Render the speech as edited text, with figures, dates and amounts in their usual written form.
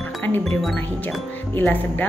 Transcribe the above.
akan diberi warna hijau. Bila sedang,